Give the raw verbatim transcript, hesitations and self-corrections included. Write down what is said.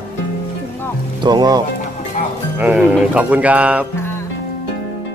ถั่วงอก ถั่วงอก เออขอบคุณครับ ค่ะ